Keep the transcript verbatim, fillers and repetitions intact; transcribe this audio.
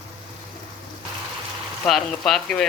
பாருங்கள், பார்க்கவே.